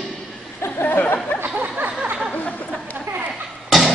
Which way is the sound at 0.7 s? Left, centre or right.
Left.